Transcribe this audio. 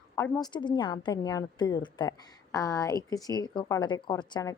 Almost ഇത് ഞാൻ തന്നെയാണ് തീർത്തത്. ഇക്കച്ചി വളരെ കുറച്ചാണ്.